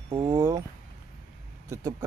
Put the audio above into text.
Full, tutup.